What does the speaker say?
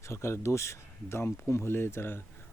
সরকারের দোষ, দাম কম হলে তারা।